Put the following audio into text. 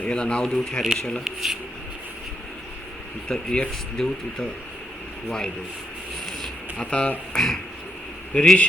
याला नाव देऊ ह्या रेषेला. इथं एक्स देऊ, इथं वाय देऊ. आता रेषा.